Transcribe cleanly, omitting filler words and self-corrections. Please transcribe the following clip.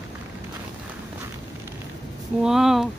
Wow.